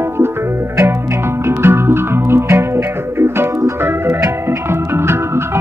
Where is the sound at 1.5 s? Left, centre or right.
Right.